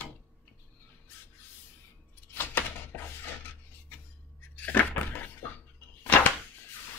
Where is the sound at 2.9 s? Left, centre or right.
Left.